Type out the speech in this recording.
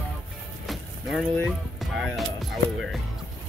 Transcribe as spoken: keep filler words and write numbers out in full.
Normally, I, uh, I would wear it.